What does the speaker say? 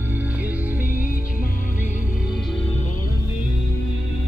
Kiss me each morning for a new.